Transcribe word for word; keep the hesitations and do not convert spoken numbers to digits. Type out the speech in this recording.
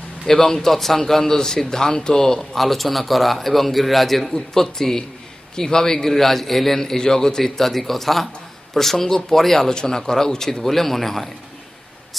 এবং তৎসংক্রান্ত সিদ্ধান্ত আলোচনা করা এবং গিরিরাজের উৎপত্তি, কিভাবে গিরিরাজ এলেন এই জগতে ইত্যাদি কথা প্রসঙ্গ পরে আলোচনা করা উচিত বলে মনে হয়।